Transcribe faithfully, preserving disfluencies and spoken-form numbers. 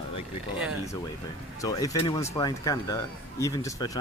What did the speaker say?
Like they call it a Yeah. visa waiver. So if anyone's flying to Canada, even just for a